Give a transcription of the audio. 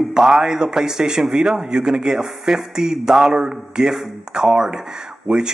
Buy the PlayStation Vita, you're gonna get a $50 gift card, which